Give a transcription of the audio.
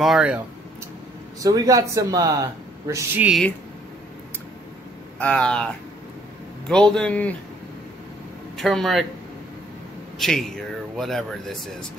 Mario. So we got some Raashee golden turmeric chi or whatever this is.